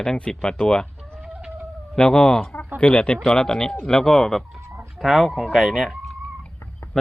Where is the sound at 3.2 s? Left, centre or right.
Centre.